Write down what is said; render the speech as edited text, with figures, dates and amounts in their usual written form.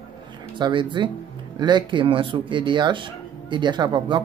Sa vle di, lè ke mwen sou EDH, EDH la p ap.